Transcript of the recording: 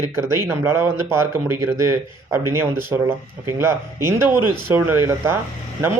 இருக்கிறதை நம்மளால் வந்து பார்க்க முடிகிறது அப்படின்னே வந்து சொல்லலாம். ஓகேங்களா? இந்த ஒரு சூழ்நிலையில தான் நம்ம.